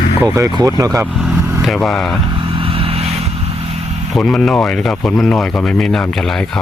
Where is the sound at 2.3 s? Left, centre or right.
Right.